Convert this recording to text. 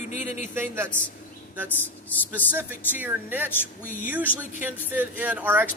You need anything that's specific to your niche, we usually can fit in our